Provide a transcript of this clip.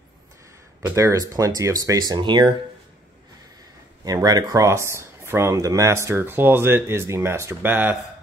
But there is plenty of space in here. And right across from the master closet is the master bath.